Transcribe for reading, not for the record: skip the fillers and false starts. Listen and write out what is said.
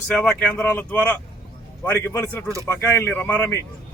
సేవా కేంద్రాల ద్వారా వారికి ఇవ్వాల్సినటువంటి బకాయిల్ని రమారమి.